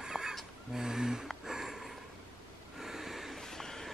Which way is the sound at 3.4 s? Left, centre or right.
Centre.